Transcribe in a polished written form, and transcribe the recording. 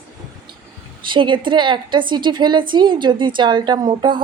সেক্ষেত্রে একটা সিটি ফেলেছি। যদি চালটা মোটা।